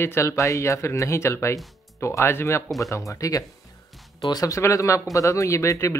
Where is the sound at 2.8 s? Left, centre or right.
Left.